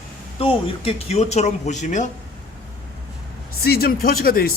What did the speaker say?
또 이렇게 기호처럼 보시면 시즌 표시가 되어 있습니다.